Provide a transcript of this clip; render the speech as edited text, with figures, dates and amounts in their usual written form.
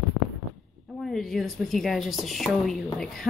I wanted to do this with you guys just to show you like